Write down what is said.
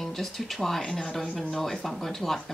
Just to try, and I don't even know if I'm going to like them.